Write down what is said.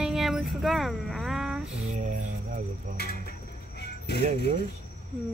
And we forgot our mask. Yeah, that was a bummer. You have yours?